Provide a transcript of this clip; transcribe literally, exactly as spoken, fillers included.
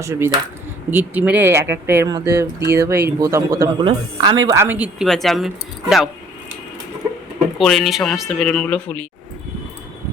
অসুবিধা। গিট্টি মেরে এক একটা এর মধ্যে দিয়ে দেবো এই বোতাম বোতামগুলো। আমি আমি গিট্টি পাচ্ছি, আমি দাও করে নি সমস্ত বেলুনগুলো ফুলিয়ে।